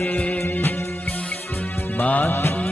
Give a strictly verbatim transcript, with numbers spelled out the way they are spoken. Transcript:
বাঁশি।